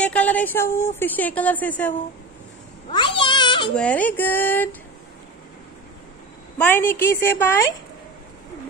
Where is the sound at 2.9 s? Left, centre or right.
Centre.